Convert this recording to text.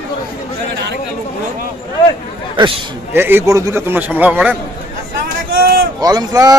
এই গরু দুটো তোমরা সামলাতে পারেন? ওয়ালাইকুম সালাম।